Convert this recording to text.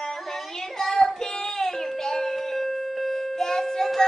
And you go pee in your pants. That's just